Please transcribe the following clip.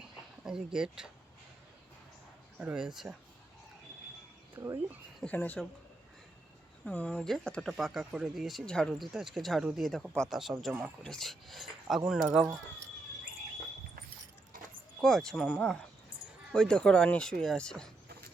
এই যে গেট রয়েছে। তো ওই এখানে সব যে এতটা পাকা করে দিয়েছি ঝাড়ু দিতে। আজকে ঝাড়ু দিয়ে দেখো পাতা সব জমা করেছি, আগুন লাগাবো। কো আছে মামা? ওই দেখো রানী শুয়ে আছে।